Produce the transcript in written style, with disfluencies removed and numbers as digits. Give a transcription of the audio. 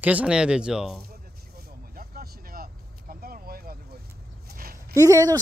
계산해야 되죠. 치고도 뭐 약값이 내가 감당을 못 해가지고. 이래도.